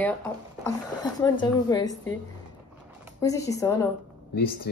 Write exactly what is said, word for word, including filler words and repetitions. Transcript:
Ha, ha mangiato questi. Questi ci sono. Gli.